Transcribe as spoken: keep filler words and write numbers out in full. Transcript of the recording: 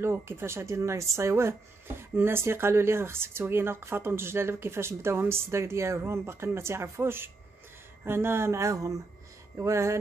كيفاش غادي نرصيوه. الناس اللي قالوا لي خصك تورينا القفاطن الجلالب كيفاش نبداوهم من الصدر ديالهم، باقي ما تعرفوش، أنا معاهم.